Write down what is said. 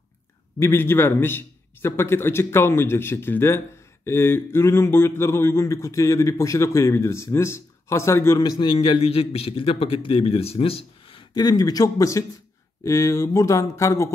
Bir bilgi vermiş. İşte paket açık kalmayacak şekilde ürünün boyutlarına uygun bir kutuya ya da bir poşete koyabilirsiniz. Hasar görmesini engelleyecek bir şekilde paketleyebilirsiniz. Dediğim gibi çok basit. Buradan kargo